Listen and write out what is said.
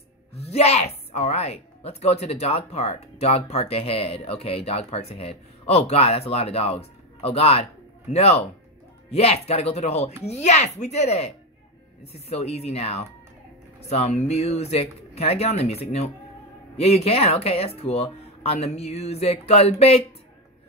Yes! Alright. Let's go to the dog park. Dog park ahead. Okay, dog park's ahead. Oh god, that's a lot of dogs. Oh god. No. Yes, gotta go through the hole. Yes, we did it! This is so easy now. Some music. Can I get on the music? No. Yeah, you can. Okay, that's cool. On the musical beat.